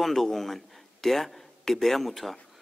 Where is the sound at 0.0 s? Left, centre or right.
Centre.